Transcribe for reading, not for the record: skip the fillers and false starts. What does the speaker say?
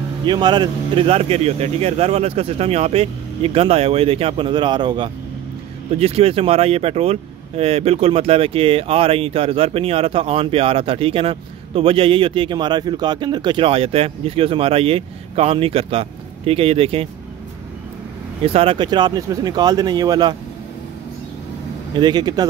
ये हमारा रिज़र्व के लिए होता है, ठीक है। रिज़र्व वाला इसका सिस्टम यहाँ पे ये गंद आया हुआ है, देखें आपको नज़र आ रहा होगा। तो जिसकी वजह से हमारा ये पेट्रोल बिल्कुल मतलब है कि आ रहा ही नहीं था, रिज़र्व पे नहीं आ रहा था, ऑन पे आ रहा था, ठीक है ना। तो वजह यही होती है कि हमारा फ्यूल काक के अंदर कचरा आ जाता है, जिसकी वजह से हमारा ये काम नहीं करता, ठीक है। ये देखें ये सारा कचरा आपने इसमें से निकाल देना, ये वाला, ये देखिए कितना।